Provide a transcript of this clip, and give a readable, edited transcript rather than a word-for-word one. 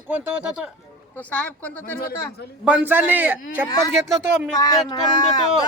कोणता होता तो? तो साहेब कोणता तरी होता. बन्साली. शपथ घेतलं तो, मी तेच करून देतो.